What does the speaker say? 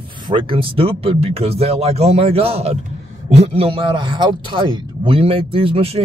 Freaking stupid, because they're like, oh my God, no matter how tight we make these machines,